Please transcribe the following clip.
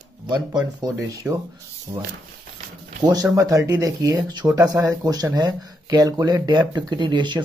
1.4:1। Question number 30 देखिए, छोटा सा है क्वेश्चन है, कैलकुलेट डेप्ट इक्विटी रेशियो।